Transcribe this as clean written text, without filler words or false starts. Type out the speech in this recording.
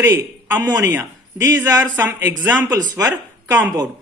3. Ammonia. These are some examples for compound.